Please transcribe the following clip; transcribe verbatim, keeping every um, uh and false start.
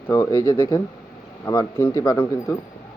তো এই যে দেখেন, আমার তিনটি বাটন কিন্তু।